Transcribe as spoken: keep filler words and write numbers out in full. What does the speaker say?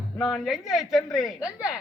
நான் எங்கே சென்றேன்? எங்க?